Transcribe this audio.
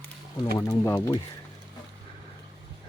Kulungan ng baboy.